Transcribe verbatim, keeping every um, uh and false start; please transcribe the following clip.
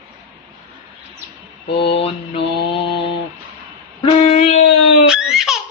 Oh no.